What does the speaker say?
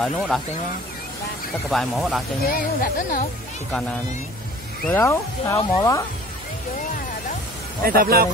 Nó đỏ chân á. Chắc cái bài mỏ đỏ chân. Cái con này. Rồi đâu? Sao mỏ đó? Ê, tập.